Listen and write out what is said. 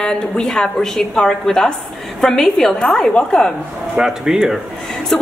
And we have Ursheet Parikh with us from Mayfield. Hi, welcome. Glad to be here. So